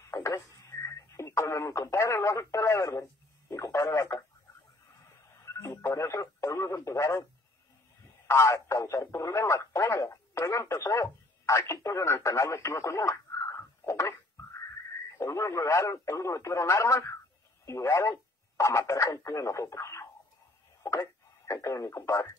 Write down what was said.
¿Ok? Y como mi compadre no aceptó la orden, mi compadre Vaca, y por eso ellos empezaron a causar problemas. ¿Cómo? Todo empezó aquí, pues, en el penal de aquí de Colima, ¿ok? Ellos llegaron, ellos metieron armas y llegaron a matar gente de nosotros, ¿ok? Gente de mi compadre.